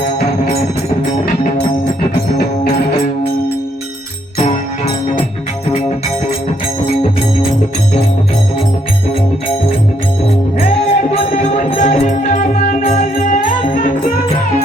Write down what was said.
हे तुझे उच्चारिता मना.